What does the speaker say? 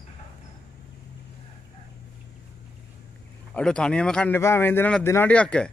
අඩෝ තනියම කන්න එපා, මේ දෙන්නට දෙනවා ටිකක් ඈ.